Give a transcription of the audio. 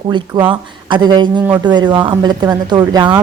കുളിക്കുക, അത് കഴിഞ്ഞ് ഇങ്ങോട്ട് വരിക, അമ്പലത്തിൽ വന്ന്.